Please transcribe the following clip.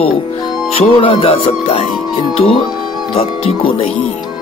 छोड़ा जा सकता है, किंतु भक्ति को नहीं।